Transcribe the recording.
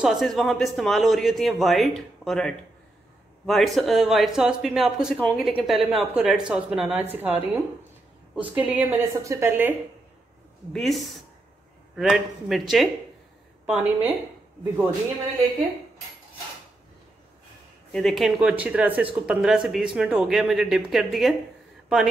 Sausage वहाँ पे इस्तेमाल हो रही होती हैं, वाइट और red. White sauce भी मैं आपको सिखाऊंगी, लेकिन पहले मैं आपको रेड सॉस बनाना आज सिखा रही हूँ। उसके लिए मैंने सबसे पहले 20 रेड मिर्चें पानी में भिगो दी हैं मैंने लेके। ये देखें, इनको अच्छी तरह से, इसको 15 से 20 मिनट हो गया मुझे डिप कर दिया पानी।